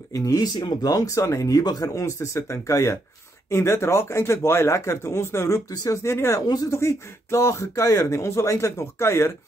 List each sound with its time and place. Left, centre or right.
0.1 s speech: left
0.6 s speech: left
1.6 s speech: left
2.0 s speech: left
6.4 s speech: left
6.7 s speech: left